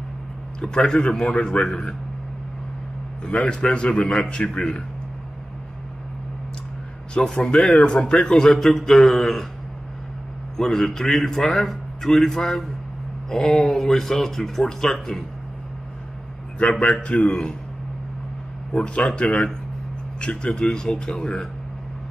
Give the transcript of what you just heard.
The prices are more or less regular. They're not expensive and not cheap either. So from there, from Pecos, I took the, what is it, 385, 285? All the way south to Fort Stockton. Got back to Fort Stockton, I checked into this hotel here.